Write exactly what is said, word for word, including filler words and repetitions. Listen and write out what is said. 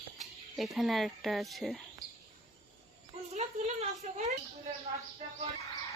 এখানে আরেকটা আছে। ফুলগুলো তুলে নষ্ট করে।